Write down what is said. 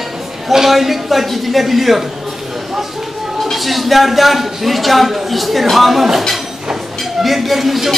Kolaylıkla gidilebiliyor. Sizlerden ricam, istirhamım, birbirinizi